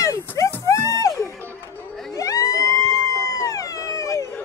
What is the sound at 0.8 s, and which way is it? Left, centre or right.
Music, left.